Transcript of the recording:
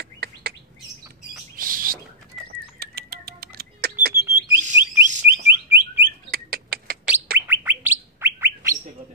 (no speech)